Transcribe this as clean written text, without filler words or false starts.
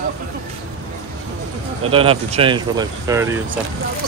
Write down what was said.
I don't have to change for like 30 and stuff.